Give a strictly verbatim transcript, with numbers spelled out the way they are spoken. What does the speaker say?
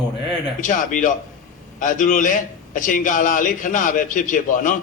တယ်တဲ့ ချပြီးတော့အဲသူတို့လည်းအချိန်ကာလလေးခဏပဲဖြစ်ဖြစ်ပေါ့နော်။